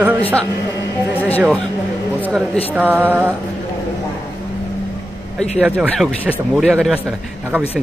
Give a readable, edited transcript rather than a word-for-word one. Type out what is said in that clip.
様でした。選手、お疲れでした。はい、フェアちゃんがお送りしました。盛り上がりましたね。中道選手。